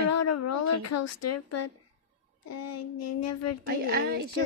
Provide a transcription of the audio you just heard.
Rode a roller coaster, but I never did it. It's